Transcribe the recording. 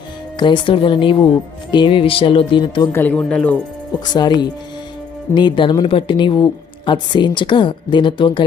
క్రైస్తవుడైన నీవు ఏవే విషయాల్లో దీనత్వం కలిగి ఉండాలో ఒకసారి నీ ధనమును బట్టి నీవు అతిశయించక దీనత్వం కలిగి.